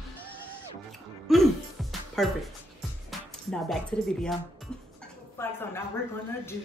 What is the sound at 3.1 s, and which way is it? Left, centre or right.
Speech, centre.